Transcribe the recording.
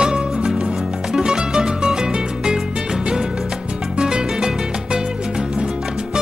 (no speech)